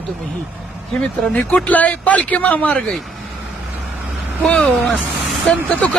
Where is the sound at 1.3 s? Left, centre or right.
Left.